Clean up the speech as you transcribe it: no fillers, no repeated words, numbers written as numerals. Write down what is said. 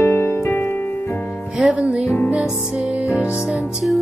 Heavenly message sent to